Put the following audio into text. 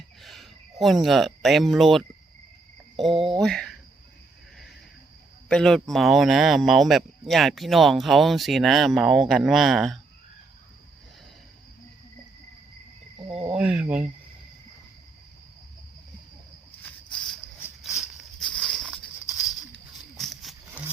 คนก็เต็มรถ โอ้ย เป็นรถเหมานะ เหมาแบบญาติพี่น้องเขาจั่งซี้นะ เหมากันมา โอ้ย เบิ่ง